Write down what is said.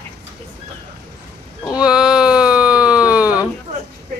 Whoa.